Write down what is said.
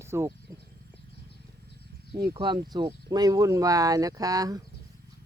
สุข มีความสุขไม่วุ่นวายนะคะ